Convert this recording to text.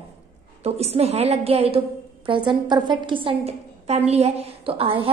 तो इसमें है लग गया, ये तो प्रेजेंट परफेक्ट की फैमिली है, तो I have.